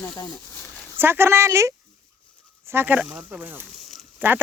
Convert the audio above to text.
साखर नाही आणली? साखर आता.